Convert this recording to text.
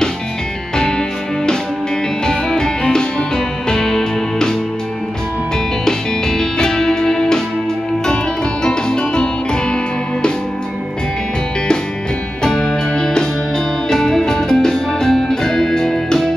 (no speech)